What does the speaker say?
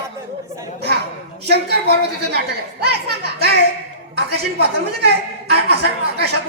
हा, शंकर पार्वतीचं नाटक आहे. बर, सांगा. काय आकाशी पाताळ म्हणजे काय? असं आकाशात.